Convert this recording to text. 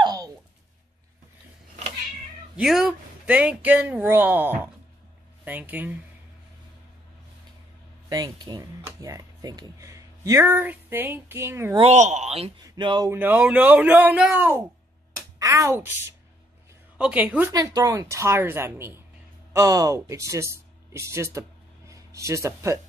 You thinking wrong. Thinking. Thinking. Yeah, thinking. You're thinking wrong. No, no, no, no, no! Ouch! Okay, who's been throwing tires at me? Oh, it's just a.